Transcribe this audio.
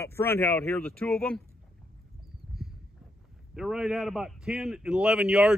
Up front out here, the two of them, they're right at about 10 and 11 yards.